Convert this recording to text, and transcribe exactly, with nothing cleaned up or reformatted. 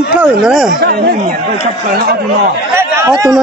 Nữa nè. Ở tụi nó.